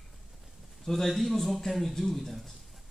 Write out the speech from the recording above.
So the idea was, what can we do with that?